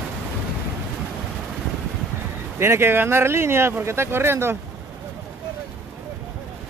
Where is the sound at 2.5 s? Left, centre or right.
Right.